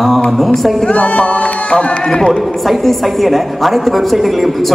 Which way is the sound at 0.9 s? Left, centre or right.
Left.